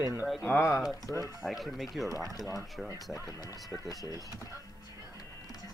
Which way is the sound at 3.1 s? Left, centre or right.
Left.